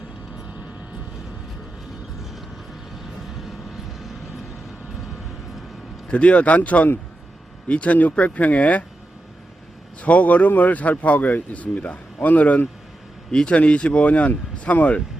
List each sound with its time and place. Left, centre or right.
6.1 s speech: left
7.7 s speech: left
10.0 s speech: left
13.3 s speech: left